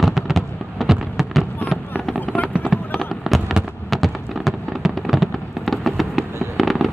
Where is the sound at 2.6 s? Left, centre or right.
Centre.